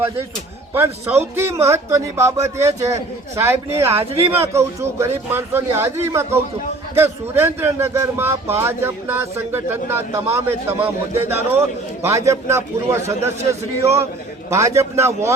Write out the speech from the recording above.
જઈશું. પણ સૌથી મહત્વની બાબત એ છે, સાહેબની હાજરીમાં કહું છું, ગરીબ માણસોની હાજરીમાં કહું છું કે સુરેન્દ્રનગરમાં ભાજપના સંગઠનના તમામે તમામ હોદ્દેદારો, ભાજપના પૂર્વ સદસ્યશ્રીઓ, ભાજપના વોર્ડ